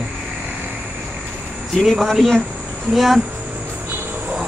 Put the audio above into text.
Sini Bang Hadinya. Sinian.